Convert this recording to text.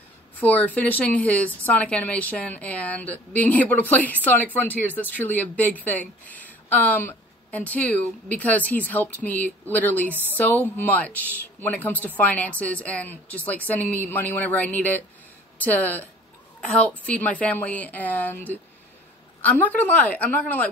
For finishing his Sonic animation and being able to play Sonic Frontiers. That's truly a big thing. And two, because he's helped me literally so much when it comes to finances and just like sending me money whenever I need it to help feed my family. And I'm not gonna lie.